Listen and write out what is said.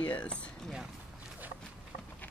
Is. Yeah.